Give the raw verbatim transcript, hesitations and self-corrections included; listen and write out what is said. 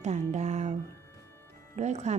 ต่างดาว ด้วยความ